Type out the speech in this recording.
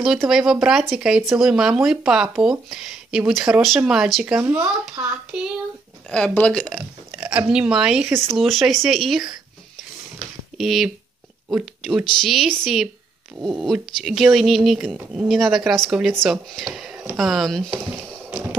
Целуй твоего братика и целуй маму и папу. И будь хорошим мальчиком. Обнимай их и слушайся их. И учись, и Гилли, не надо краску в лицо.